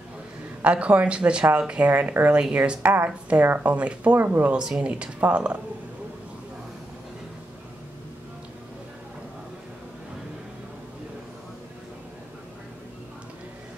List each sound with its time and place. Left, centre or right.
0.6 s speech: right
1.9 s speech: right
2.5 s speech: centre
2.8 s speech: right
4.5 s speech: centre